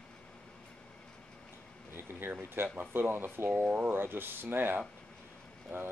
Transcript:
You can hear me tap my foot on the floor, or I just snap.